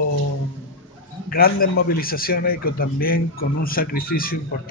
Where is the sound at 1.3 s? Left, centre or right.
Left.